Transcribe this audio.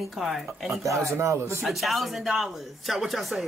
Any card. Any card. $1,000. $1,000. Chat, what y'all saying?